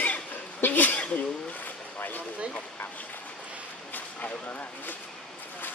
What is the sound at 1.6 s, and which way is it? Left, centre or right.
Vehicle, left.